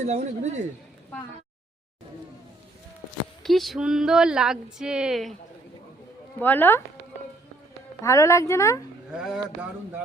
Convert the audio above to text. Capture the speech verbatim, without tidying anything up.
কি সুন্দর লাগছে বলো, ভালো লাগছে না? হ্যাঁ, দারুণ।